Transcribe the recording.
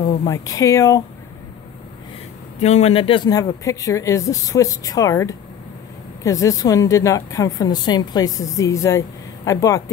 My kale. The only one that doesn't have a picture is the Swiss chard, because this one did not come from the same place as these. I bought